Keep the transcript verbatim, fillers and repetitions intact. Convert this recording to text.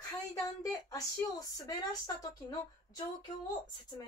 階段で足を滑らした時の状況を説明。